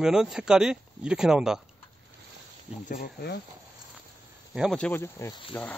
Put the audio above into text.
면은 색깔이 이렇게 나온다. 한번 재볼까요? 예, 한번 재보죠. 예. 야.